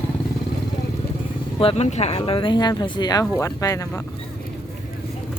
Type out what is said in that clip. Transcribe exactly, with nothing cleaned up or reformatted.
หวดมันขาดเราในงานภาษีเอาหวดไปนะบ่